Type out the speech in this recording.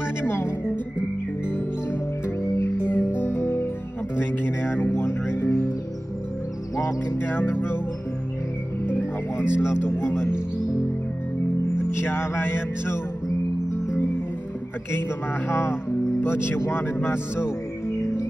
Anymore. I'm thinking and wondering, walking down the road. I once loved a woman, a child I am told. I gave her my heart, but she wanted my soul.